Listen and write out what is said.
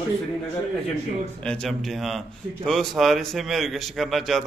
Srinagar HMT। HMT, हाँ। तो सारे से मैं रिक्वेस्ट करना चाहता।